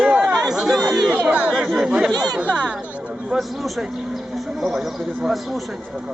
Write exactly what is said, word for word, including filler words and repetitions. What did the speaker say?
Послушайте, послушайте.